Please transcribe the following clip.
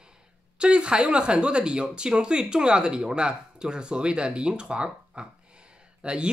这里采用了很多的理由，其中最重要的理由呢，就是所谓的临床啊，一。